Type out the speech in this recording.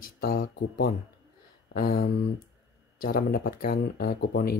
Digital coupon. Cara mendapatkan kupon.